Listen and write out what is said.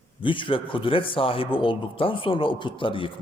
Güç ve kudret sahibi olduktan sonra o putları yıkmak.